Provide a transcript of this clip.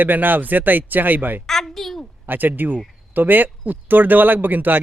7 up, যেটা ইচ্ছা খাইবায়। আর due. আচ্ছা, ডিউ। তবে উত্তর দেওয়া লাগবো কিন্তু আগে।